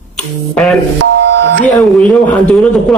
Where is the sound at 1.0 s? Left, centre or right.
Right.